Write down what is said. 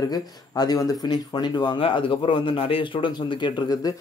இருக்குது, அதையும் வந்து ஃபினிஷ் பண்ணிவிடுவாங்க. அதுக்கப்புறம் வந்து நிறைய ஸ்டூடெண்ட்ஸ் வந்து கேட்டிருக்கிறது.